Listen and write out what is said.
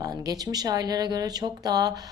Geçmiş aylara göre çok daha